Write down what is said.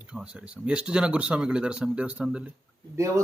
ಹಾಂ, ಸರಿ ಸ್ವಾಮಿ. ಎಷ್ಟು ಜನ ಗುರುಸ್ವಾಮಿಗಳಿದ್ದಾರೆ ಸ್ವಾಮಿ ದೇವಸ್ಥಾನದಲ್ಲಿ?